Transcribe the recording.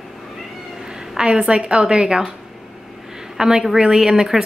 I was like, oh, there you go. I'm like really in the